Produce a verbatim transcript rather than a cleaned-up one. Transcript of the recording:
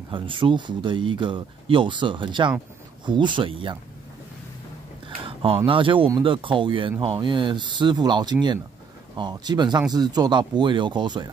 很舒服的一个釉色，很像湖水一样。好，那而且我们的口缘哈，因为师傅老经验了，哦，基本上是做到不会流口水了。